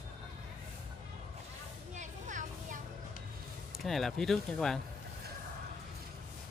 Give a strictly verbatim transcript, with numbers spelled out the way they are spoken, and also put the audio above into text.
Cái này là phía trước nha các bạn.